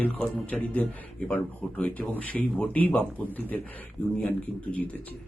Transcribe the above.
কর্মচারীদের এবার ভোট হয়েছে এবং সেই ভোটেই বামপন্থীদের ইউনিয়ন কিন্তু জিতেছে।